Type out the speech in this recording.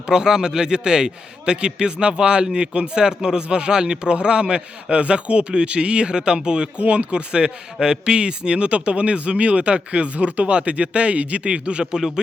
Програми для дітей, такі пізнавальні, концертно-розважальні програми, захоплюючі ігри, там були конкурси, пісні. Ну, тобто вони зуміли так згуртувати дітей, і діти їх дуже полюбили.